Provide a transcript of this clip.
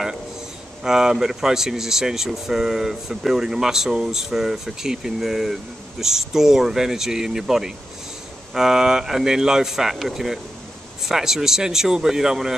But the protein is essential for building the muscles, for keeping the store of energy in your body. And then low fat, looking at fats are essential, but you don't want to